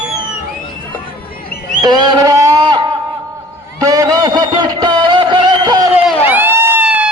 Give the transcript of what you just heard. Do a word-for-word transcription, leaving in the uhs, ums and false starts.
एकदा दोघांसाठी टाळ्या करत टाळ्या.